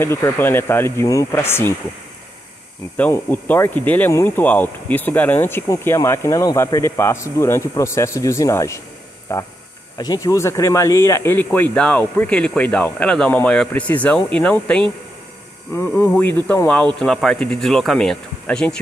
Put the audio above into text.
Redutor planetário de 1 para 5. Então o torque dele é muito alto. Isso garante com que a máquina não vá perder passo durante o processo de usinagem, tá? A gente usa cremalheira helicoidal. Por que helicoidal? Ela dá uma maior precisão e não tem um ruído tão alto na parte de deslocamento. A gente